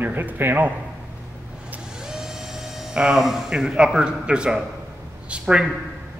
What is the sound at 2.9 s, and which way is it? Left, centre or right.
Speech, centre.